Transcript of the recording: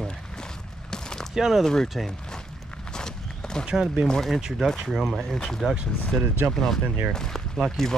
Y'all know the routine. I'm trying to be more introductory on my introductions instead of jumping off in here like you've